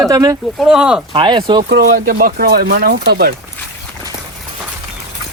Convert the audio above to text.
તમે? છોકરો હ. હા, એ છોકરો હોય કે બકરો હોય મને શું ખબર.